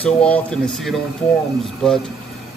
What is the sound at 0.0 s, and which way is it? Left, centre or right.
Speech, centre.